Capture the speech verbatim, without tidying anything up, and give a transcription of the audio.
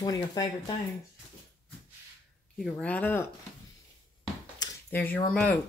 One of your favorite things. You go right up. There's your remote.